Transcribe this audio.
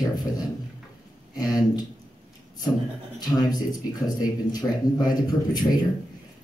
Care for them. And sometimes it's because they've been threatened by the perpetrator.